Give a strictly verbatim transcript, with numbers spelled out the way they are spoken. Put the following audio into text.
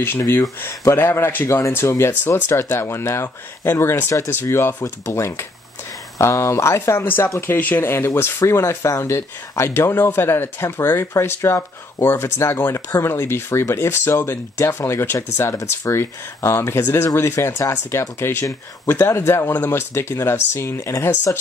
Review, but I haven't actually gone into them yet, so let's start that one now, and we're going to start this review off with Blink. Um, I found this application and it was free when I found it. I don't know if it had a temporary price drop or if it's not going to permanently be free, but if so, then definitely go check this out if it's free, um, because it is a really fantastic application. Without a doubt, one of the most addicting that I've seen, and it has such